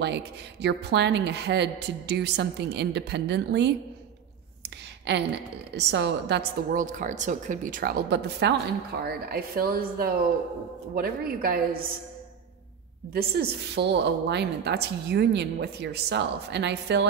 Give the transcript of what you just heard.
Like you're planning ahead to do something independently. And so that's the World card. So it could be travel. But the Fountain card, I feel as though whatever you guys, this is full alignment. That's union with yourself. And I feel